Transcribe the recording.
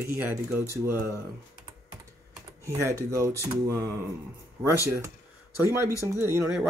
He had to go to Russia. So he might be some good. You know, that.